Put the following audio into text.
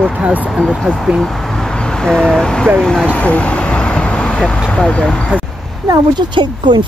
Courthouse, and it has been very nicely kept by the. Now we're just going.